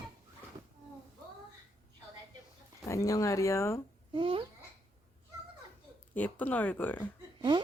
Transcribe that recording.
안녕, 아리야. 응? 예쁜 얼굴. 응?